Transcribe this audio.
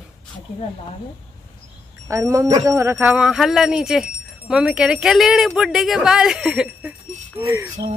और मम्मी का हो रखा वहाँ हल्ला नीचे। मम्मी कह रही क्या लेने बुड्ढे के बाल।